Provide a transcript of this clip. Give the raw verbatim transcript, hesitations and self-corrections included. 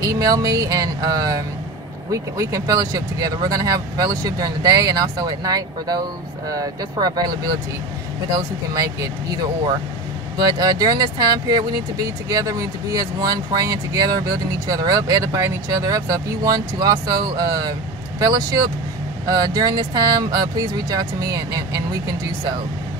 Email me, and um, we can we can fellowship together. We're gonna have fellowship during the day and also at night for those, uh, just for availability, for those who can make it, either or. But uh, during this time period, we need to be together. We need to be as one, praying together, building each other up, edifying each other up. So if you want to also uh, fellowship uh, during this time, uh, please reach out to me, and, and, and we can do so.